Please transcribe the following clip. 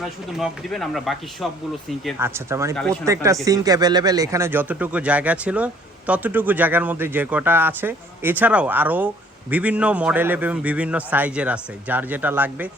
শুধু নক দিবেন, আমরা বাকি সবগুলো সিঙ্কের আচ্ছা, তার মানে প্রত্যেকটা সিঙ্ক অ্যাভেলেবেল। এখানে যতটুকু জায়গা ছিল ততটুকু জায়গার মধ্যে যে কটা আছে, এছাড়াও আরও বিভিন্ন মডেল এবং বিভিন্ন সাইজের আছে, যার যেটা লাগবে।